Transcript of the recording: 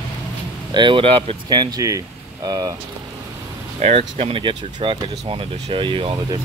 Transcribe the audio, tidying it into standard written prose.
Hey, what up? It's Kenji. Eric's coming to get your truck. I just wanted to show you all the different